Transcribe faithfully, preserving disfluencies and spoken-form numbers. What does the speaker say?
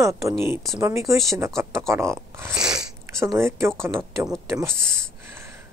後につまみ食いしなかったから、その影響かなって思ってます。